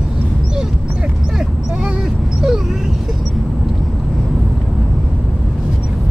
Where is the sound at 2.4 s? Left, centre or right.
Centre.